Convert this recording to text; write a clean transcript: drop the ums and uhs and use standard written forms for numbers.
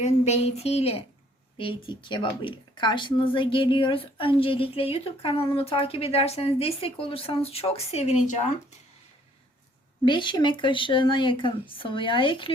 Beytiyle, beyti kebabıyla karşınıza geliyoruz. Öncelikle YouTube kanalımı takip ederseniz, destek olursanız çok sevineceğim. 5 yemek kaşığına yakın sıvı yağ ekliyorum.